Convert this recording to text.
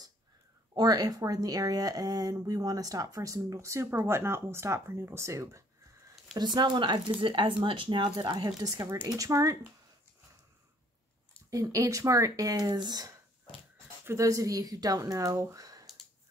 Or if we're in the area and we want to stop for some noodle soup or whatnot, we'll stop for noodle soup. But it's not one I visit as much now that I have discovered H Mart. And H Mart is, for those of you who don't know,